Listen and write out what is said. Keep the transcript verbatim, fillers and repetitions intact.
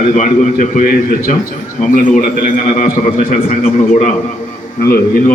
అది వాటి గురించి పోయేసి వచ్చాం. మమ్మల్ని కూడా తెలంగాణ రాష్ట్ర పద్మశాలి సంఘంలో కూడా నన్ను ఇన్వాల్వ్.